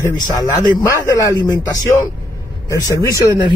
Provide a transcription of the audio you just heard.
Revisarla. Además de la alimentación, el servicio de energía.